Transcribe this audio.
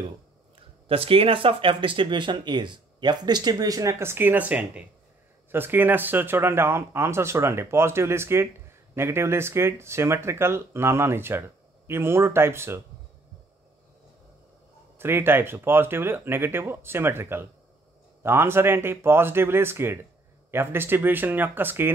The skewness of F distribution is, F distribution యొక్క skewness ఏంటి? So skewness చూడండి, answer చూడండి. Positively skewed, negatively skewed, symmetrical, none అని ఇచ్చాడు. ఈ మూడు types, three types, positively, negative, symmetrical. Answer ఏంటి? Positively skewed. F distribution యొక్క.